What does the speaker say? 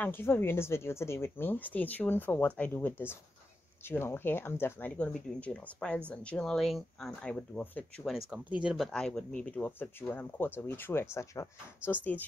Thank you for viewing this video today with me. Stay tuned for what I do with this journal here. I'm definitely going to be doing journal spreads and journaling, and I would do a flip through when it's completed, but I would maybe do a flip through when I'm quarter way through, etc. So stay tuned.